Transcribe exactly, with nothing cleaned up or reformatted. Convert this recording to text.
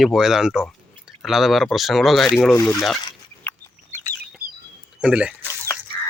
പോയതാണ് കേട്ടോ. അല്ലാതെ വേറെ പ്രശ്നങ്ങളോ കാര്യങ്ങളോ ഒന്നുമില്ല. കണ്ടില്ലേ?